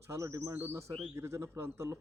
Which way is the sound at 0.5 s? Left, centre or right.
Right.